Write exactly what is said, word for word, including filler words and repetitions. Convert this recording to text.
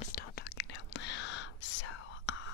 Stop talking now. So, um,